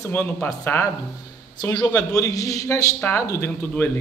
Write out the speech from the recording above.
O ano passado, são jogadores desgastados dentro do elenco.